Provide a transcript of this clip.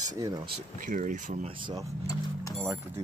You know, security for myself. I like to do.